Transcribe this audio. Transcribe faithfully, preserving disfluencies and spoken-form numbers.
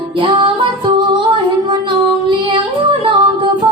อย่ามาตัวเห็นว่าน้องเลี้ยงงัวน้องก็บ่